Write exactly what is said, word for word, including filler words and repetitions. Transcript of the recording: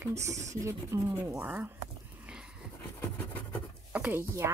Can see it more. Okay, yeah.